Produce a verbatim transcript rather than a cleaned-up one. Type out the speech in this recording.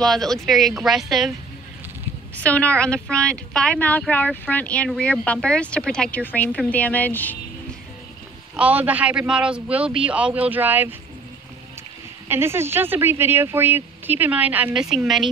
Well as it looks very aggressive. Sonar on the front, five mile per hour front and rear bumpers to protect your frame from damage. All of the hybrid models will be all-wheel drive. And this is just a brief video for you. Keep in mind, I'm missing many.